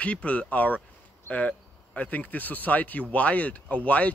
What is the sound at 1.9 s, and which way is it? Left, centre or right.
Speech, left.